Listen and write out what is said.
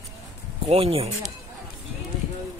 Coño.